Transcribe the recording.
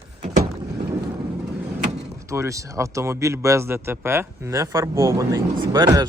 Повторюсь, автомобіль без ДТП, не фарбований, збережений.